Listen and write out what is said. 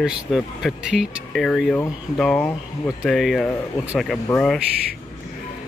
Here's the petite Ariel doll with a looks like a brush.